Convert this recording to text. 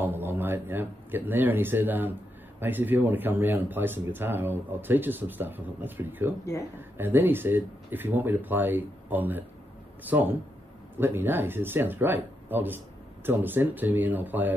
Along, mate, you know, getting there. And he said, mate, if you want to come round and play some guitar, I'll teach you some stuff. I thought, that's pretty cool. Yeah. And then he said, if you want me to play on that song, let me know. He said, sounds great. I'll just tell him to send it to me and I'll play.